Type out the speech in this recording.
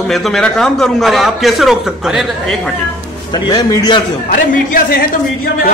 मैं तो मेरा काम करूंगा, आप कैसे रोक सकते हो? अरे एक मिनट, चलिए। मैं मीडिया से हूँ। अरे मीडिया से हैं तो मीडिया में।